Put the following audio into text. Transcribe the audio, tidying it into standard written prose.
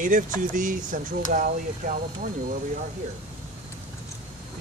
Native to the Central Valley of California, where we are here.